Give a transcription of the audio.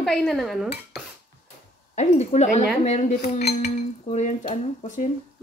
Kainan ng ano? Ay, hindi ko lang alam kung meron ditong Korean sa ano, cuisine.